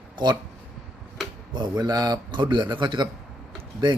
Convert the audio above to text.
กด ว่าเวลาเขาเดือดแล้วเขาจะเด้ง